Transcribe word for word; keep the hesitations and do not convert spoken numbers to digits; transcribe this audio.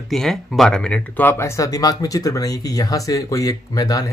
लगती हैं बारह मिनट। तो आप ऐसा दिमाग में चित्र बनाइए कि यहाँ से कोई एक मैदान है।